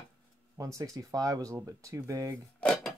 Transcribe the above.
165 was a little bit too big.